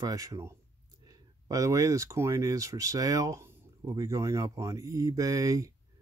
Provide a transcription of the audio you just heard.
Professional. By the way, this coin is for sale. Will be going up on eBay.